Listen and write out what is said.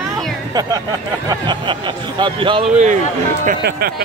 Happy Halloween.